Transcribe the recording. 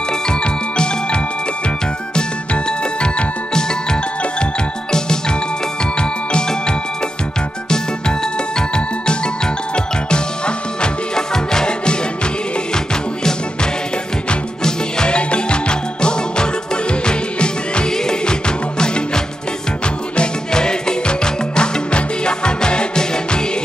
أحمد يا حمادة يا ميدو يا منايا من الدنيا دي، أؤمر كل اللي تريده هينفذه لك دادي. أحمد يا حمادة يا ميدو.